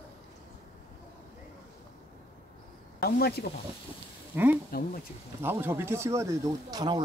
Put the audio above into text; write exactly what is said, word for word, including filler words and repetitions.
나무만 찍어봐. 응? 나무만 찍어봐. 나무 저 밑에 찍어야 돼. 너 다 나올.